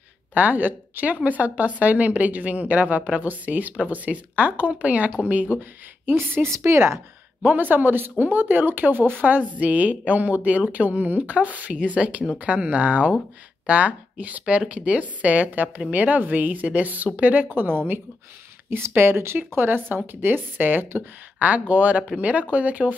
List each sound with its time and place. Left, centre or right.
0.3 s a woman's voice: right
6.5 s a woman's voice: right
7.4 s a woman's voice: right
21.4 s a woman's voice: right